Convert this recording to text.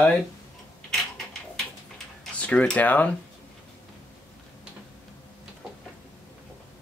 Screw it down.